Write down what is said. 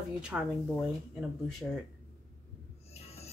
You charming boy in a blue shirt.